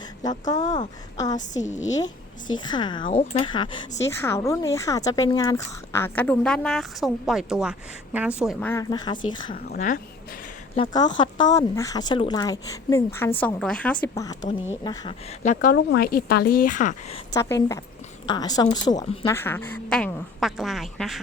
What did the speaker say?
แล้วก็ สีขาวนะคะ สีขาวรุ่นนี้ค่ะจะเป็นงานกระดุมด้านหน้าทรงปล่อยตัวงานสวยมากนะคะ สีขาวนะ แล้วก็คอตตอนนะคะฉลุลาย 1,250 บาทตัวนี้นะคะ แล้วก็ลูกไม้อิตาลีค่ะ จะเป็นแบบ ทรงสวมนะคะ แต่งปักลายนะคะ